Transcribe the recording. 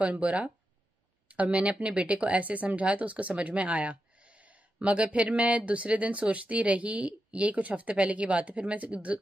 कौन बुरा। और मैंने अपने बेटे को ऐसे समझाया तो उसको समझ में आया। मगर फिर मैं दूसरे दिन सोचती रही, यही कुछ हफ्ते पहले की बात है, फिर मैं।